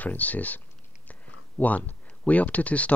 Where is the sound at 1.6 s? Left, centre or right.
Left.